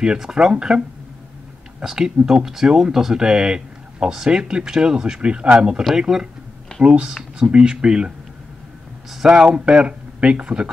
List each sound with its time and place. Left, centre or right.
0.0 s speech: centre
5.9 s speech: centre
6.8 s speech: right
9.3 s speech: centre